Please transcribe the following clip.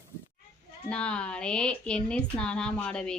ನಾಳೆ ಎಣ್ಣೆ ಸ್ನಾನ ಮಾಡಬೇಕು.